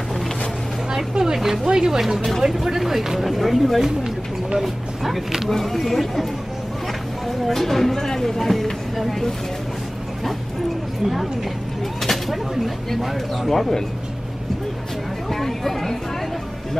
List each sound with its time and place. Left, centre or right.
1.1 s a sound: centre
1.4 s a sound: centre
1.9 s speech: centre
7.2 s speech: centre
8.4 s speech: centre
12.0 s speech: centre
13.5 s speech: centre
15.3 s speech: centre